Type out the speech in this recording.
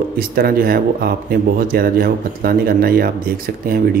इस तरह जो है वो आपने बहुत ज़्यादा जो है वो पतला नहीं करना, ये आप देख सकते हैं वीडियो।